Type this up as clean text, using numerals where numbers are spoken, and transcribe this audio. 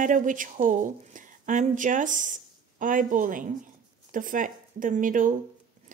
Matter which hole, I'm just eyeballing the fact the middle.